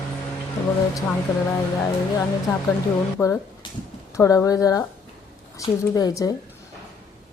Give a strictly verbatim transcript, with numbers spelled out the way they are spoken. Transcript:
तर बघा, छान कलर आलेला आहे आणि झाकण ठेवून परत थोडा वेळ जरा शिजू द्यायचं आहे.